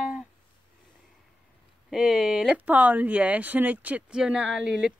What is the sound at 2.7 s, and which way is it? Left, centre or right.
Speech, right.